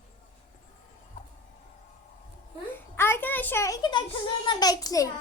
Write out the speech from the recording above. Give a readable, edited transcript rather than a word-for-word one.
Arkadaşlar, 2 dakikalığına bekleyin.